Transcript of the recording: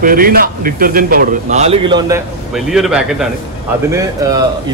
പെറീന detergent powder 4 കിലോന്റെ വലിയൊരു പാക്കറ്റാണ്. അതിന്